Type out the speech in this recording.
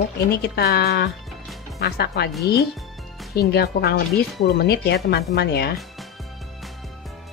Ini kita masak lagi hingga kurang lebih 10 menit ya teman-teman ya.